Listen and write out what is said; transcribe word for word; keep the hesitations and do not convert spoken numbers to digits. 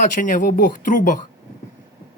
Значення в обох трубах.